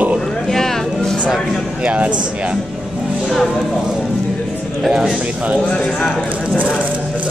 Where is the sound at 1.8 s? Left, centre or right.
Right.